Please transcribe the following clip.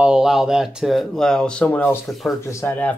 I'll allow that to allow someone else to purchase that after.